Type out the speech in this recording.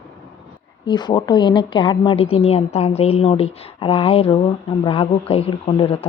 ಈ ಫೋಟೋ ಏನಕ್ಕೆ ಆ್ಯಡ್ ಮಾಡಿದ್ದೀನಿ ಅಂತ ಅಂದರೆ, ಇಲ್ಲಿ ನೋಡಿ, ರಾಯರು ನಮ್ಮ ರಾಘು ಕೈ ಹಿಡ್ಕೊಂಡಿರೋ ಥರ.